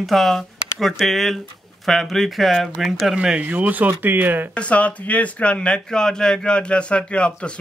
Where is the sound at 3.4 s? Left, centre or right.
Right.